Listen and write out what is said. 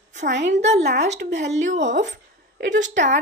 Find the last value of, ଏ ଯେଉଁ star.